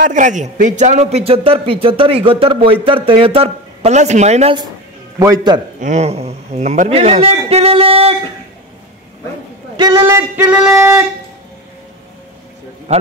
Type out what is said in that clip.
बात करा जी। 95 75 75 71 72 73 plus minus 72। Number भी टिलिलिक, टिलिलिक। टिलिलिक, टिलिलिक।